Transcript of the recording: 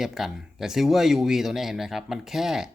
ยบกัน แต่ Silver UV ตัวนี้เห็นไหมครับ มันแค่